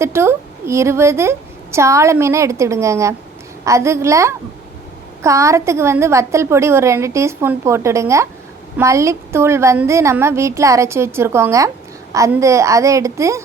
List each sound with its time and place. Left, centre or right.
0.0 s a woman's voice: centre